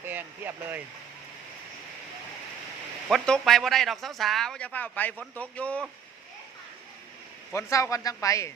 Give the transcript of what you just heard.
แปลงเพียบเลย ฝนตกไปบ่ได้ดอกสาวๆ จะฟ้าวไป ฝนตกอยู่ ฝนเซาก่อนจั่งไป